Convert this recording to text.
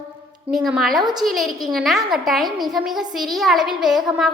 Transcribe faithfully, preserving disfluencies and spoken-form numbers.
நீங்கள் மலை உச்சியில் இருக்கீங்கன்னா அங்கே டைம் மிக மிக சிறிய அளவில் வேகமாக.